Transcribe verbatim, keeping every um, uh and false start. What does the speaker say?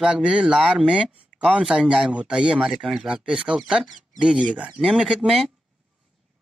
Box में लार में कौन सा एंजाइम होता है, ये हमारे कमेंट्स बॉक्स में इसका उत्तर दीजिएगा। निम्नलिखित में।